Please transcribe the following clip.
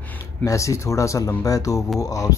Message थोड़ा सा लंबा है तो वो आप।